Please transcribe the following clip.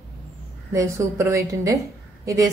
Super വൈറ്റിന്റെ ഇതേ.